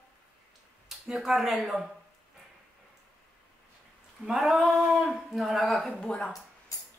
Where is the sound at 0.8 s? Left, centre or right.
Centre.